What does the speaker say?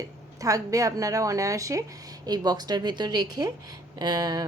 থাকবে, আপনারা অনায়াসে এই বক্সটার ভেতর রেখে।